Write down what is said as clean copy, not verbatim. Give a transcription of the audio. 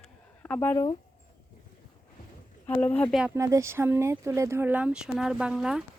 আবারও ভালোভাবে আপনাদের সামনে তুলে ধরলাম সোনার বাংলা।